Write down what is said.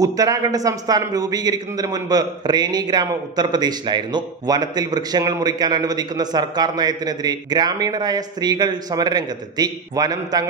ഉത്തരാഖണ്ഡ് സംസ്ഥാനം രൂപീകരിക്കുന്നതിന് മുൻപ് റേനി ഗ്രാമം ഉത്തർപ്രദേശിലായിരുന്നു. വനത്തിൽ വൃക്ഷങ്ങൾ മുറിക്കാൻ അനുവദിക്കുന്ന സർക്കാർ നയത്തിനെതിരെ ഗ്രാമീണരായ സ്ത്രീകൾ സമരരംഗത്തെത്തി. വനം തങ്ങൾ